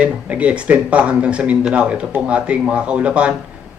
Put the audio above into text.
Nag-extend pa hanggang sa Mindanao. Ito pong ating mga kaulapan.